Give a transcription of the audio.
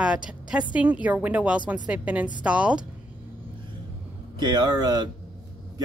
testing your window wells once they've been installed. Okay, our